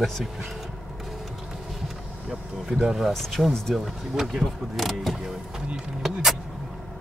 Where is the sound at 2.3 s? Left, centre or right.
Centre.